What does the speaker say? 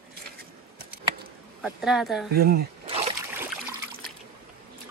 Kotra ta. Yan.